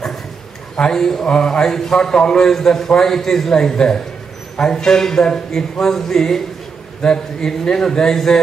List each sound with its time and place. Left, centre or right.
0.7 s a man's voice: centre